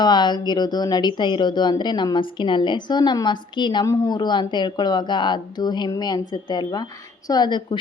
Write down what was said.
ಆಗಿರೋದು, ನಡೀತಾ ಇರೋದು ಅಂದರೆ ನಮ್ಮ ಮಸ್ಕಿನಲ್ಲೇ. ಸೊ ನಮ್ಮ ಮಸ್ಕಿ ನಮ್ಮ ಊರು ಅಂತ ಹೇಳ್ಕೊಳ್ಳುವಾಗ ಅದು ಹೆಮ್ಮೆ ಅನಿಸುತ್ತೆ ಅಲ್ವಾ? ಸೊ ಅದು ಖುಷಿ.